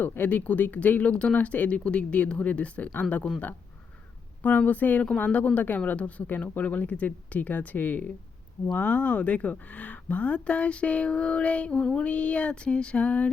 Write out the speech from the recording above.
এদিক ওদিক যেই লোকজন আসছে এদিক ওদিক দিয়ে ধরে দিচ্ছে আন্দাকুন্দা। পরে আমি বলছি এরকম আন্দাকুন্দা ক্যামেরা ধরছো কেন? পরে বলে কি যে ঠিক আছে। ওয়াও, দেখো বাতাসে উড়ে উড়িয়াছে শাড়ি।